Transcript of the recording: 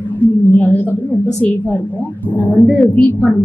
அதுக்கப்புறம் ரொம்ப சேஃபாக இருக்கும். நான் வந்து ஃபீட் பண்ணும்போது.